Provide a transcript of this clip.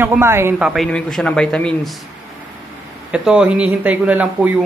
Kumain, papainumin ko siya ng vitamins. Ito, hinihintay ko na lang po yung